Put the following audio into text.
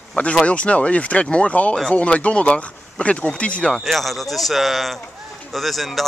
Maar het is wel heel snel, hè? Je vertrekt morgen al en volgende week donderdag begint de competitie daar. Ja, dat is inderdaad.